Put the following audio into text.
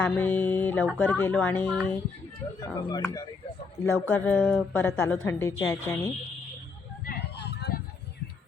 आम्ही लवकर गेलो आणि लवकर परत आलो थंडीच्या ह्याच्याने.